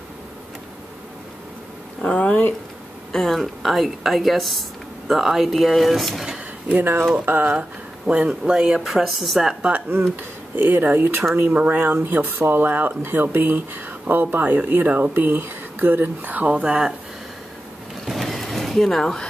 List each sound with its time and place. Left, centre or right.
2.0 s speech: centre
3.1 s speech: centre
6.7 s speech: right
8.1 s speech: centre
9.6 s speech: right
9.8 s speech: right
16.5 s speech: centre
18.0 s vehicle: centre